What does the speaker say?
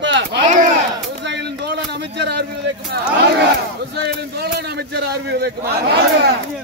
விவசாயிகளின் தோழன் அமைச்சர் ஆர்.பி. உதயகுமார். விவசாயிகளின் தோழன் அமைச்சர் ஆர்.பி. உதயகுமார்.